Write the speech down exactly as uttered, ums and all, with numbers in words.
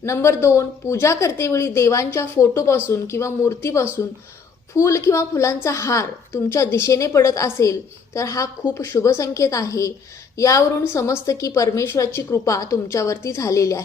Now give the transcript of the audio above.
Number दोन, पूजा करतेवेळी देवांच्या फोटोपासून किंवा मूर्तीपासून फूल किंवा फुलांचा हार तुमच्या दिशेने पडत असेल तर हा खूप शुभ संकेत आहे. यावरून समजतं की परमेश्वराची कृपा तुमच्यावरती झालेली आहे.